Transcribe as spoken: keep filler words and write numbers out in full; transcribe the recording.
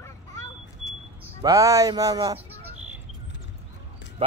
Bye, mama.